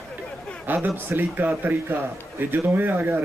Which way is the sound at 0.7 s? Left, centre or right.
Right.